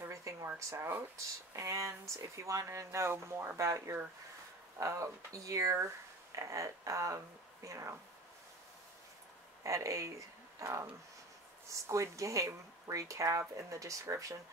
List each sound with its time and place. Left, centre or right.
0.1 s a sound: right
0.7 s speech: right
9.6 s speech: right